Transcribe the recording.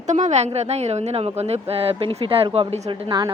மொத்தமாக வாங்குறது தான் இதில் வந்து நமக்கு வந்து பெனிஃபிட்டாக இருக்கும் அப்படின்னு சொல்லிட்டு நான்.